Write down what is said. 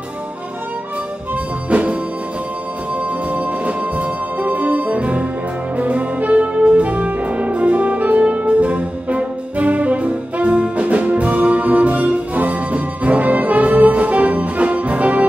(no speech)